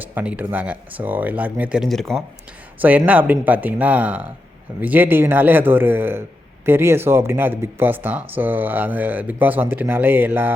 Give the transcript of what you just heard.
பண்ணிக்கிட்டு இருந்தாங்க. ஸோ எல்லாருக்குமே தெரிஞ்சிருக்கும். ஸோ என்ன அப்படின்னு பார்த்தீங்கன்னா, விஜய் டிவினாலே அது ஒரு பெரிய ஷோ அப்படின்னா அது பிக் பாஸ் தான். ஸோ அந்த பிக் பாஸ் வந்துட்டுனாலே எல்லா